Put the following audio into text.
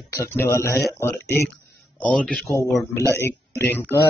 रखने वाला है। और एक और किसको अवार्ड मिला, एक प्रियंका।